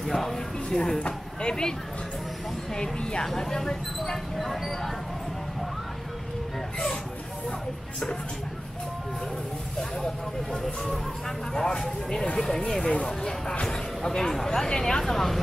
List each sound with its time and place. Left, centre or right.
0.0 s speech: centre
0.9 s speech: left; by 4.9 s centre
10.8 s speech: centre